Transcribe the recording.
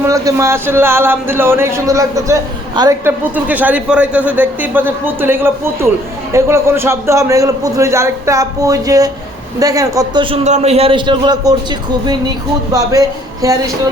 লাগছে? মাশাআল্লাহ, আলহামদুলিল্লাহ, অনেক সুন্দর লাগতেছে। আরেকটা পুতুলকে শাড়ি পরাইতেছে, দেখতেই পাচ্ছেন পুতুল, এগুলো পুতুল, এগুলো কোনো শব্দ হবে না, এগুলো পুতুল। এই যে আরেকটা আপু, ওই যে দেখেন কত সুন্দর আমরা হেয়ার স্টাইলগুলো করছি, খুবই নিখুঁতভাবে হেয়ার স্টাইল।